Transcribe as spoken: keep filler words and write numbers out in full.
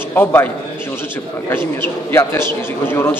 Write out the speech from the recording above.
Obaj, siłą rzeczy, pan Kazimierz, ja też, jeżeli chodzi o rodzinę.